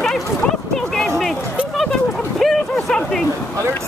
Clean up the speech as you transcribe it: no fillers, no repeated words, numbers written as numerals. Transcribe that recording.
Guy from Costco gave me. He thought I was on pills or something.